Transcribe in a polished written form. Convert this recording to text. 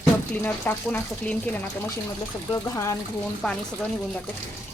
Cleaner टाकून असं clean केलं ना, तर मशीनमधलं सगळं घाण घुण पाणी सगळं निघून जातं.